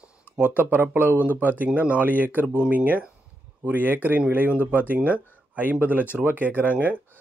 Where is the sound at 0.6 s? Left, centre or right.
Right.